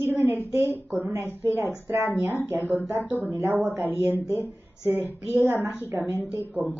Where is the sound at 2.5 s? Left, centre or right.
Right.